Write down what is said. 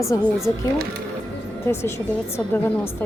З гузиків 1990.